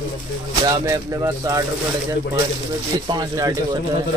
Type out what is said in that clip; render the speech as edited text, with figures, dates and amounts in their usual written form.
ब्रा में अपने पास 60 रुपये डजन, 5 रुपये पीस से स्टार्टिंग होता है।